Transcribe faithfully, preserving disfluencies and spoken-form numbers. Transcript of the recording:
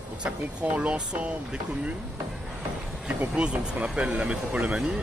Donc ça comprend l'ensemble des communes qui composent donc ce qu'on appelle la métropole de Magny.